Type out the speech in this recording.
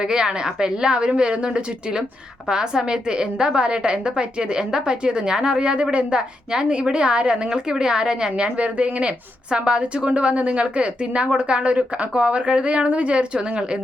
യാണ്. അപ്പൊ എല്ലാവരും വരുന്നുണ്ട് ചുറ്റിലും. അപ്പൊ ആ സമയത്ത് എന്താ ബാലേട്ട, എന്താ പറ്റിയത്, എന്താ പറ്റിയത്, ഞാൻ അറിയാതെ ഇവിടെ എന്താ, ഞാൻ ഇവിടെ ആരാ, നിങ്ങൾക്ക് ഇവിടെ ആരാ, ഞാൻ വെറുതെ ഇങ്ങനെ സമ്പാദിച്ചു കൊണ്ടുവന്ന് നിങ്ങൾക്ക് തിന്നാൻ കൊടുക്കാനുള്ള ഒരു കോവർ കഴുതയാണെന്ന് വിചാരിച്ചോ നിങ്ങൾ?